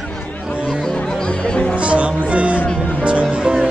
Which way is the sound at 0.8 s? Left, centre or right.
Centre.